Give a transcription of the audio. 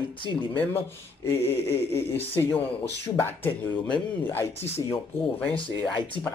Ayiti li menm, se yon subaltèn yo menm, Ayiti se yon pwovens, Ayiti pa.